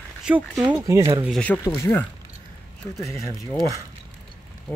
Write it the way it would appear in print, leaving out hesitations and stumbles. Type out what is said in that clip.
쇼크도 굉장히 잘 움직이죠. 쇼크도 보시면 쇼크도 되게 잘 움직여. 오.